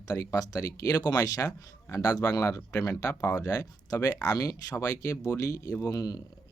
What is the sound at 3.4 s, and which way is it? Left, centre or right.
Speech, left.